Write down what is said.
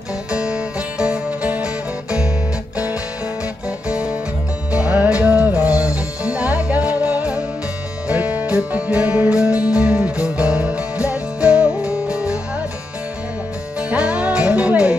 I got arms. And I got arms. Let's get together and use those arms. Let's go. Time's a